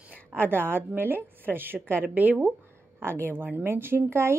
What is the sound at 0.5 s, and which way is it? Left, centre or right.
A woman's voice, right.